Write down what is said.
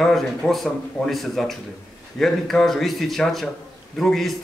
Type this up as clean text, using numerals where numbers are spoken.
Kažem ko sam, oni se začude. Jedni kažu isti ćaća, drugi isti.